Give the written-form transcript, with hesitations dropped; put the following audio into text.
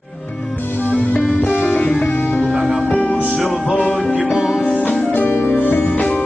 Που τ' αγαπούσε ο δόκιμος.